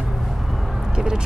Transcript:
Give it a